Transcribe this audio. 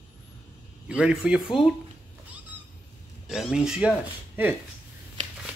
You ready for your food? That means yes. Here.